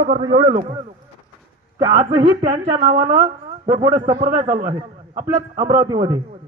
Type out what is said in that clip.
करतात एवढे लोक की आजही त्यांच्या नावानं मोठमोठे संप्रदाय चालू आहेत आपल्याच अमरावतीमध्ये.